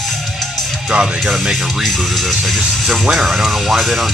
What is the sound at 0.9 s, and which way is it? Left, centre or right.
Speech, right.